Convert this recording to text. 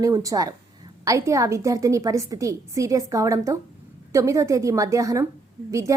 ఉంచారు. అయితే ఆ విద్యార్థిని పరిస్థితి సీరియస్ కావడంతో 9వ తేదీ మధ్యాహ్నం.